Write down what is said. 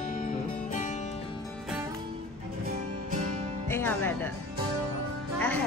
එයා වැඩ. ඇහැ.